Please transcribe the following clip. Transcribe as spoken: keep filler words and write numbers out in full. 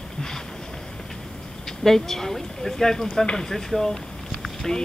Đây. This guy from San Francisco.